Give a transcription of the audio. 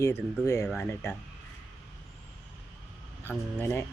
എരുന്ത് വേവാനിട്ടാ. അങ്ങനെ.